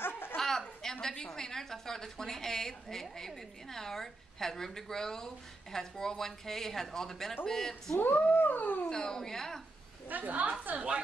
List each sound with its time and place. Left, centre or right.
0.1 s a sound: left
0.4 s a sound: centre
1.2 s a woman's voice: centre
8.0 s dog: left
8.8 s a woman's voice: centre
10.0 s a woman's voice: right